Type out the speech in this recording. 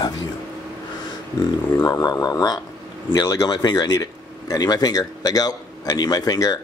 Love you. You gotta let go of my finger. I need it. I need my finger. Let go. I need my finger.